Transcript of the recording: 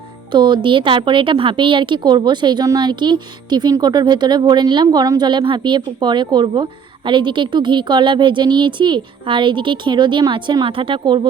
তো দিয়ে তারপরে এটা ভাপেই আর কি করবো, সেই জন্য আর কি টিফিন কোটোর ভেতরে ভরে নিলাম, গরম জলে ভাপিয়ে পরে করব। আর এদিকে একটু ঘি কলা ভেজে নিয়েছি, আর এদিকে খেঁড়ো দিয়ে মাছের মাথাটা করব।